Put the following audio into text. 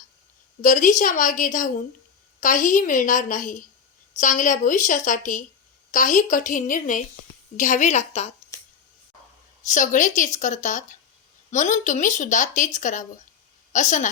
गर्दीच्या मागे धावून काहीही मिळणार नाही. चांगल्या भविष्यासाठी काही कठीण निर्णय घ्यावे लागतात. सगळे तेच करतात म्हणून तुम्ही सुद्धा तेच करावं असं नाही.